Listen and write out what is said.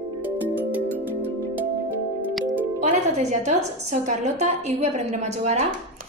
Hola a totes i a tots, sóc Carlota i avui aprendrem a jugar a